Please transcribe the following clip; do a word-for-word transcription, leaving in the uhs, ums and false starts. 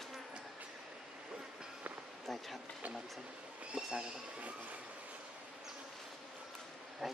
តែឆាត់ប៉ុណ្ណឹងសិនបើសារទៅធ្វើមក។